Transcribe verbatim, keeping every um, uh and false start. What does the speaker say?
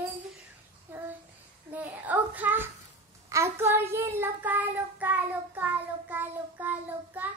Oka. Akoyin loka loka loka loka loka loka.